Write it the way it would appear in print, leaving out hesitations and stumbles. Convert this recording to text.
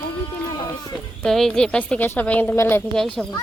তো এই যে পাশ থেকে সবাই কিন্তু মেলা থেকে এসে।